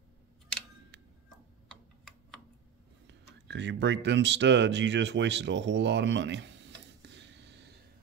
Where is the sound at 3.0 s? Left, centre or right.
Right.